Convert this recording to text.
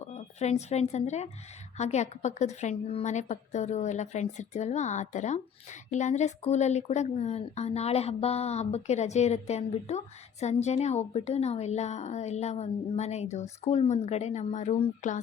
Friends friends ಅಂದರೆ ಹಾಗೆ ಅಕ್ಕಪಕ್ಕದ ಫ್ರೆಂಡ್, ಮನೆ ಪಕ್ಕದವರು ಎಲ್ಲ ಫ್ರೆಂಡ್ಸ್ ಇರ್ತೀವಲ್ವ, ಆ ಥರ. ಇಲ್ಲಾಂದರೆ ಸ್ಕೂಲಲ್ಲಿ ಕೂಡ ನಾಳೆ ಹಬ್ಬ, ಹಬ್ಬಕ್ಕೆ ರಜೆ ಇರುತ್ತೆ ಅಂದ್ಬಿಟ್ಟು ಸಂಜೆಯೇ ಹೋಗಿಬಿಟ್ಟು ನಾವೆಲ್ಲ ಎಲ್ಲ ಒಂದು ಮನೆ ಇದು ಸ್ಕೂಲ್ ಮುಂದುಗಡೆ ನಮ್ಮ ರೂಮ್ ಕ್ಲಾಸ್.